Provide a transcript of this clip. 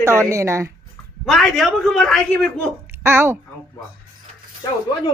ตอนนี้นะ วายเดี๋ยวมันคือมาถ่ายคลิปให้กู เอา เอาบ่เจ้าตัวอยู่